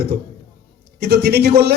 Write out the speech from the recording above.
কিন্তু তিনি কি করলেন?